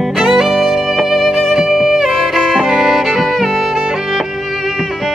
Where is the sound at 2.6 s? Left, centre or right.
Centre.